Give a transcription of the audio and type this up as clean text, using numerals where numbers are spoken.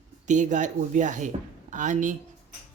ते गाय उभी आहे आणि.